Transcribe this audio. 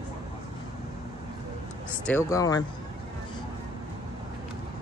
Still going.